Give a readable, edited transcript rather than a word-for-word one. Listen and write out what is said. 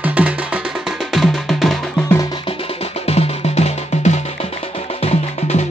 (no speech)